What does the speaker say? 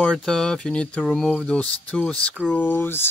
Part off, you need to remove those two screws.